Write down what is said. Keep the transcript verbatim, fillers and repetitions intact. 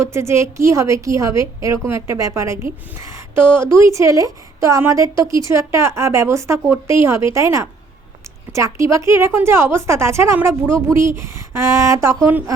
হচ্ছে যে কী হবে কী হবে, এরকম একটা ব্যাপার আর কি। তো দুই ছেলে, তো আমাদের তো কিছু একটা ব্যবস্থা করতেই হবে, তাই না? চাকরি বাকরির এখন যা অবস্থা, তাছাড়া আমরা বুড়ো বুড়ি তখন।